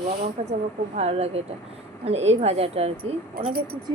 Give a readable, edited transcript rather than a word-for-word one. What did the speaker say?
আমার কাছে আমার খুব ভালো লাগে এটা, মানে এই ভাজাটা আর কি। অনেকে কুচি।